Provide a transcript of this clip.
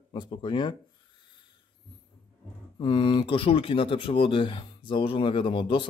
Na spokojnie. Koszulki na te przewody założone, wiadomo, do